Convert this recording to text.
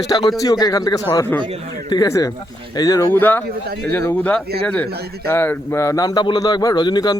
চেষ্টা করছি ওকে এখান থেকে সরানোর, ঠিক আছে। এই যে রঘুদা, এই যে রঘুদা, ঠিক আছে। নামটা বলে দাও একবার, রজনীকান্ত।